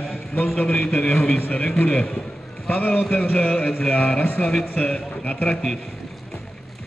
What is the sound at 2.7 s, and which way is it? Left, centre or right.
Speech, left.